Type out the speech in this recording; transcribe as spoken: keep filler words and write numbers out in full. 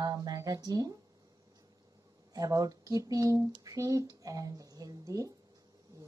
Magazine about keeping fit and healthy.